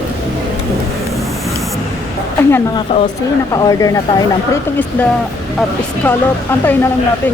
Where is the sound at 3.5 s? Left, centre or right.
Centre.